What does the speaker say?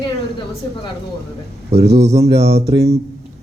ഒരു ദിവസം ഇപ്പൊ കടന്നു പോകുന്നത്? ഒരു ദിവസം രാത്രിയും.